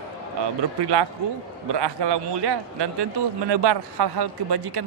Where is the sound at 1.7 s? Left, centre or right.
Right.